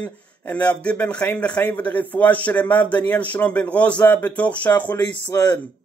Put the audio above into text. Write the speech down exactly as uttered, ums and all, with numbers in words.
And להבדיל בין חיים לחיים ולרפואה שלמה דניאל שלום בן רוזה בתוך שאר חולי ישראל.